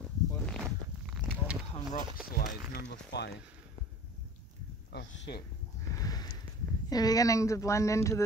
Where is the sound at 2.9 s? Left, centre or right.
Left.